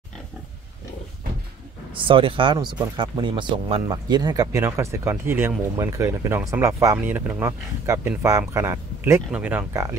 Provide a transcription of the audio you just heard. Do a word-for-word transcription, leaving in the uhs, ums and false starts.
สวัสดีครับหนุ่มสกลครับวันนี้มาส่งมันหมักยีสต์ให้กับพี่น้องเกษตรกรที่เลี้ยงหมูเหมือนเคยนะพี่น้องสำหรับฟาร์มนี้นะพี่น้องเนาะก็เป็นฟาร์มขนาดเล็กนะพี่น้องกะ